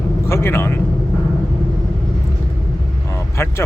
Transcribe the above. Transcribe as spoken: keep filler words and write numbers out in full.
크기는 어, 팔 점.